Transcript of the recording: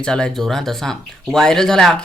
चालू आहे जोरात असा व्हायरल झाला.